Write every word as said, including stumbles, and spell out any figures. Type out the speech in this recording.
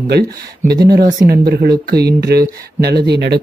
மிதுனராசி நண்பர்களுக்கு இன்று நல்லதே நடக்கும்.